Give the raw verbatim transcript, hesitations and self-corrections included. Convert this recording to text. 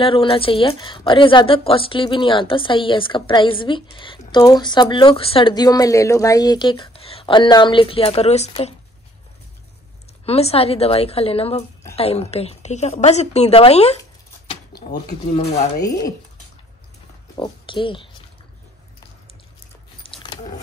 होना चाहिए। और ये ज़्यादा कॉस्टली भी नहीं आता, सही है इसका प्राइस भी। तो सब लोग सर्दियों में ले लो भाई एक एक, और नाम लिख लिया करो इस पे। मैं सारी दवाई खा लेना टाइम पे, ठीक है। बस इतनी दवाई है, और कितनी मंगवा रही? ओके।